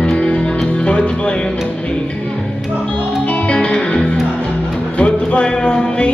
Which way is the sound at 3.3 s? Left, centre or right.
Left.